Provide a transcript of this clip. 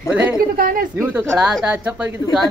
बोले की दुकान है यूं तो खड़ा था, चप्पल की दुकान।